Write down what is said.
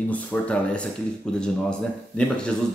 Nos fortalece, aquele que cuida de nós, né? Lembra que Jesus